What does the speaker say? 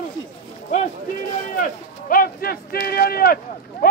60 ريال، 60 ريال.